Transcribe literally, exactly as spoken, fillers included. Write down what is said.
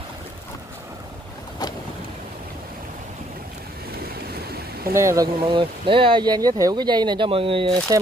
Bên đây là rừng mọi người. Để Giang giới thiệu cái dây này cho mọi người xem.